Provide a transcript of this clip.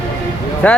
Sir.